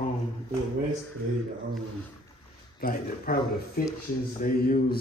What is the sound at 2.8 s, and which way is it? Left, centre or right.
Speech, left.